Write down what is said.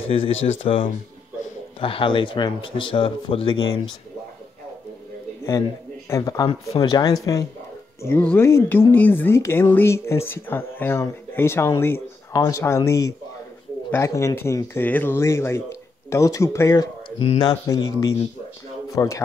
It's just the highlights for him for the games. And if I'm from a Giants fan, you really do need Zeke and Lee and Alshon Lee back on your team, because it's really like those two players, nothing you can be for.